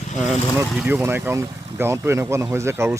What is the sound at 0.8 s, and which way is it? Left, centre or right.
Speech, right.